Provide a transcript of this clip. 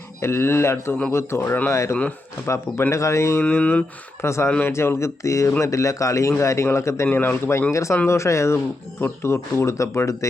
എല്ലായിടത്തും ഒന്ന് പോയി തൊഴണമായിരുന്നു. അപ്പോൾ അപ്പൂപ്പന്റെ കയ്യിൽ നിന്നും പ്രസാദം മേടിച്ച് അവൾക്ക് തീർന്നിട്ടില്ല. കളിയും കാര്യങ്ങളൊക്കെ തന്നെയാണ്. അവൾക്ക് ഭയങ്കര സന്തോഷമായി അത് തൊട്ട് തൊട്ട് കൊടുത്തപ്പോഴത്തേക്ക്.